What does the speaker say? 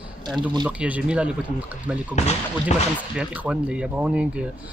عنده بندقية جميلة اللي بغيت نقدمها لكم اليوم، وديما كنصح بها الاخوان اللي هي براونينغ.